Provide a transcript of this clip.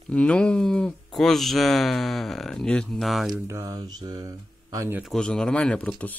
Ну, кожа, не знаю даже. А, нет, кожа нормальная, просто.